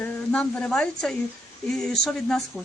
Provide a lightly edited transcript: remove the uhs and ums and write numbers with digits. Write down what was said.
Нам вириваються і що від нас хочуть.